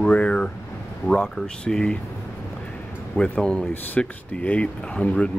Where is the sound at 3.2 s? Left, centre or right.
Centre.